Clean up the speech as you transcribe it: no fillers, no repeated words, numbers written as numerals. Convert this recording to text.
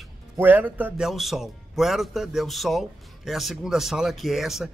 Puerta del Sol. Puerta del Sol é a segunda sala, que é essa.